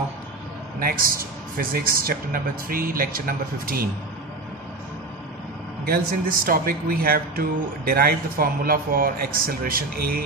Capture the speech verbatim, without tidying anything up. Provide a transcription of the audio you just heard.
Next, physics chapter number three, lecture number fifteen. Girls, in this topic we have to derive the formula for acceleration A.